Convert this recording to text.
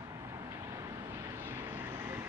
(no speech)